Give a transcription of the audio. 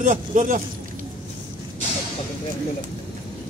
Dur dia.